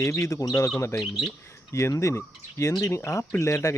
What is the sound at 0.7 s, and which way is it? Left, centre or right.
Speech, left.